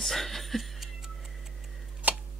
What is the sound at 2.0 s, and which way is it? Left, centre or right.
Tick-tock, right.